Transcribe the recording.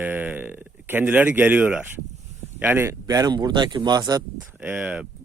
Kendileri geliyorlar. Yani benim buradaki maksat.